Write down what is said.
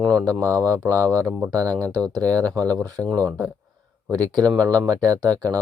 മാവ്, പ്ലാവ്, റംബുട്ടാൻ അങ്ങനത്തെ ഒത്തിരിയേറെ ഫലവൃക്ഷങ്ങളുമുണ്ട്. ഒരിക്കലും വെള്ളം വറ്റാത്ത കിണർ.